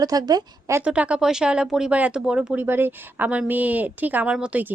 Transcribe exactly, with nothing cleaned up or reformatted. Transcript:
থাকবে। এত টাকা পয়সাওয়ালা পরিবার, এত বড় পরিবারে আমার মেয়ে ঠিক আমার মতোই।